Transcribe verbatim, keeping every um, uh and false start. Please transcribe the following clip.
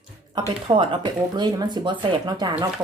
เอาไปทอดเอาไปอบเลยมันสิบ่แซ่บเนาะจ้าเนาะเพราะ